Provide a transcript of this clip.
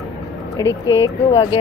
ଏଠି କେକ୍।